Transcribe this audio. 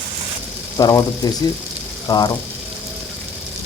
తర్వాత వచ్చేసి కారం.